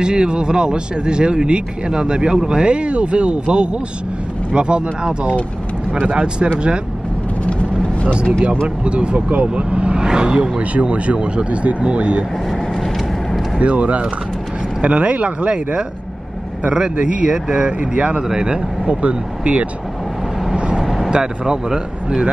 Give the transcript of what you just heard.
Is in ieder geval van alles. Het is heel uniek. En dan heb je ook nog heel veel vogels, waarvan een aantal aan het uitsterven zijn. Dat is natuurlijk jammer, moeten we voorkomen. Maar jongens, jongens, jongens, wat is dit mooi hier. Heel ruig. En dan heel lang geleden renden hier de Indianen erheen, hè, op een peert. Tijden veranderen. Nu